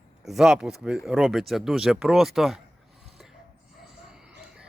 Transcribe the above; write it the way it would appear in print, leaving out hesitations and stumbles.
Запуск робиться дуже просто.